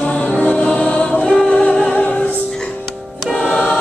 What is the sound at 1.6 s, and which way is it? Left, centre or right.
Music, left.